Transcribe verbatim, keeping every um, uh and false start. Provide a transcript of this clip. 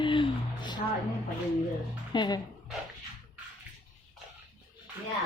Ini paling. Yeah.